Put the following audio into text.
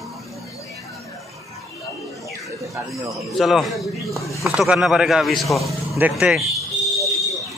चलो कुछ तो करना पड़ेगा अभी इसको, देखते हैं।